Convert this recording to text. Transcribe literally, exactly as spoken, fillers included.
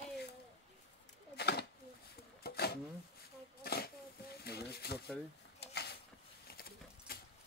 دختری؟